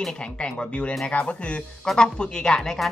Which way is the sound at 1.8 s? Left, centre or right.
Centre.